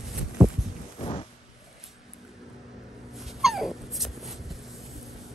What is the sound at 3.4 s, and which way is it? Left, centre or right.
Dog, centre.